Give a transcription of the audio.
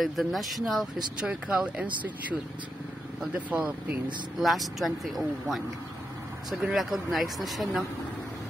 The National Historical Institute of the Philippines last 2001. So, gin-recognize na siya, no?